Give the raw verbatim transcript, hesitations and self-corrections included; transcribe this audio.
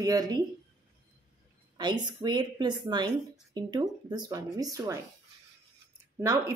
Clearly I square plus nine into this value is two i. Now if